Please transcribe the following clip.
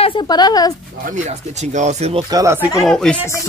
Separar. Ay, mira, qué chingado, así es vocal, así como.